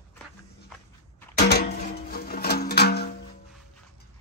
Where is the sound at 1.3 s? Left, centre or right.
Left.